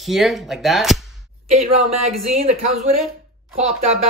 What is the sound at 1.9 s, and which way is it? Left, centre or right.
Speech, right.